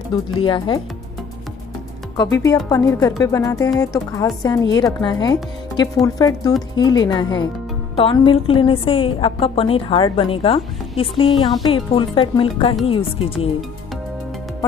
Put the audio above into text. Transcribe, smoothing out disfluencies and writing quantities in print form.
दूध लिया है। कभी भी आप पनीर घर पे बनाते हैं तो खास ध्यान ये रखना है कि फुल फैट दूध ही लेना है। टॉन मिल्क लेने से आपका पनीर हार्ड बनेगा, इसलिए यहाँ पे full fat milk का ही यूज़ कीजिए। और